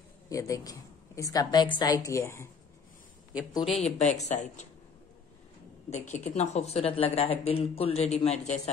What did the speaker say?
ये देखिए इसका बैक साइड ये है, ये पूरे ये बैक साइड देखिए कितना खूबसूरत लग रहा है, बिल्कुल रेडीमेड जैसा।